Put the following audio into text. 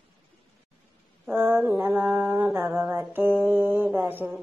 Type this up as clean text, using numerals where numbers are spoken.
ଓମ୍ ନମୋ ଭଗବତେ।